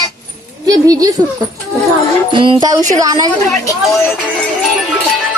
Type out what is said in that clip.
তুই video shoot করছিস। তা উসু গান।